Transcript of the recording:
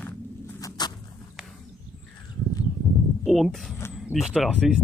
Und die Straße ist